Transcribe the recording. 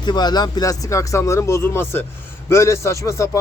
İtibaren plastik aksamların bozulması. Böyle saçma sapan.